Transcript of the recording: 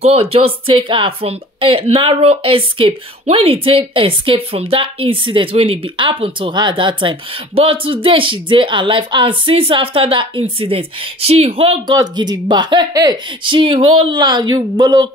God just take her from a narrow escape when he take escape from that incident when e be happen to her that time. But today she dey alive, and since after that incident, she hold God gidigba. She hold am you gbolo.